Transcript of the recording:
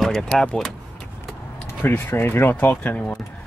Like a tablet. Pretty strange. You don't talk to anyone.